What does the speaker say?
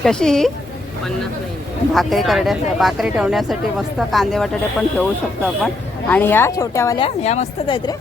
कशी ही? भाकरी ठेवण्यासाठी मस्त. कांदे बटाटे पण ठेवू शकतो आपण. आणि ह्या छोट्यावाल्या, ह्या मस्तच आहेत रे.